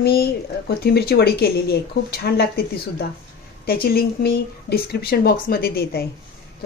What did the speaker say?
मी कोथिंबीरची वडी केलेली आहे, खूप छान लागते ती सुद्धा. त्याची लिंक मी डिस्क्रिप्शन बॉक्समध्ये देत आहे.